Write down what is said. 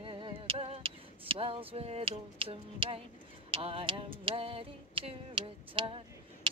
River swells with autumn rain, I am ready to return.